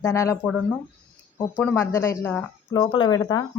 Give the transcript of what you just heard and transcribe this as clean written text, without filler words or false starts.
ధనియాల పొడును ఉప్పును మధ్యలో ఇట్లా లోపల పెడతా.